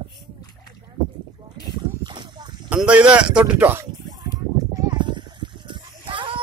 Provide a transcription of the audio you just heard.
அந்த இதை தொட்டுட்டு வா.